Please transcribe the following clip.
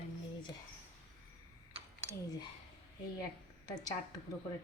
এই যে এই একটা চার টুকরো করে।